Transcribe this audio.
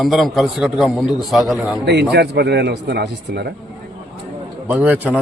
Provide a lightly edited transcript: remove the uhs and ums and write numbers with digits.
అందరం కలిసికట్టుగా ముందుకు సాగాలని అనుకుంటున్నాం. అంటే ఇన్ఛార్జ్ పదవి ఏమైనా వస్తుందని ఆశిస్తున్నారా? భగవే.